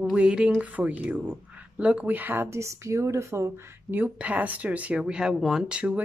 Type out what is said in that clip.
Waiting for you. Look, we have these beautiful new pastures here. We have 1, 2.